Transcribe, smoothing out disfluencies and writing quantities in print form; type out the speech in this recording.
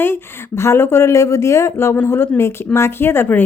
ভালো করে লেবু দিয়ে লবণ হলুদ মাখিয়ে তারপরে।